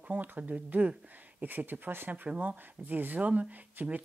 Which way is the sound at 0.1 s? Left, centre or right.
Right.